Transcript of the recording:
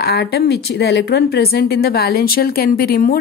Atom which the electron present in the valence shell can be removed.